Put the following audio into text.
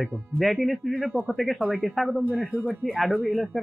JIT ইনস্টিটিউটের পক্ষ থেকে সবাইকে স্বাগতম জানিয়ে শুরু করছি অ্যাডোবি ইলাস্ট্রেটর।